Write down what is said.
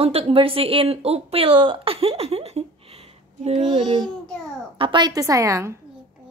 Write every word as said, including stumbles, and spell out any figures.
Untuk bersihin upil. Aduh, aduh. Apa itu sayang?